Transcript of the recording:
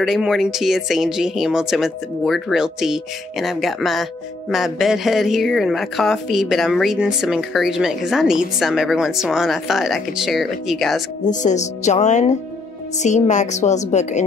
Saturday morning to you. It's Angie Hamilton with Ward Realty, and I've got my bedhead here and my coffee, but I'm reading some encouragement because I need some every once in a while, and I thought I could share it with you guys. This is John C. Maxwell's book,